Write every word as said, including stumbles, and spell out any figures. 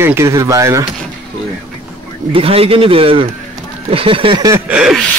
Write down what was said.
अंकित फिर बाय ना। ठीक है। दिखाई क्यों नहीं दे रहे तुम?